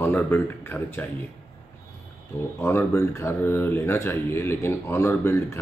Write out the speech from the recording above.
Honour build घर चाहिए। तो ऑनर बिल्ड घर लेना चाहिए, लेकिन ऑनर बिल्ड घर।